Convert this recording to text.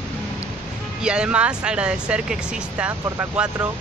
Y además agradecer que exista Porta 4.